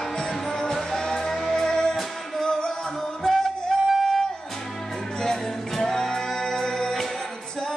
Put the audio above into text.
I'm in the land of Ronald Reagan and getting paid.